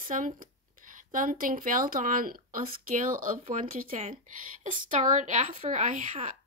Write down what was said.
Something felt on a scale of 1 to 10. It started after I